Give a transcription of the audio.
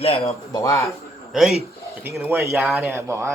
แรกบอกว่าเฮ้ยไปทิ้งกันนะเว้ยยาเนี่ยบอกว่า